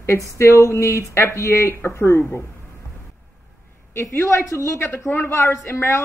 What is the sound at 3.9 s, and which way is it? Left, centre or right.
Speech, left.